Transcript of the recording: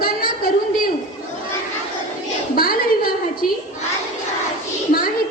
लोकांना करून देऊ बालविवाहाची माहिती.